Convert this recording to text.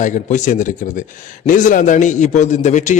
போய் சேர்ந்திருக்கிறது. நியூசிலாந்து அணி இப்போது இந்த வெற்றியை